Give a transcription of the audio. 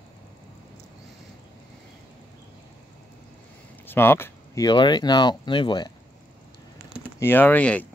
Smoke, he already, no, no way. He already ate.